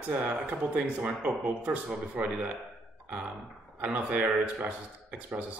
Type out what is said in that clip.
A couple things I want. Oh, well, first of all, before I do that, I don't know if I ever expressed this.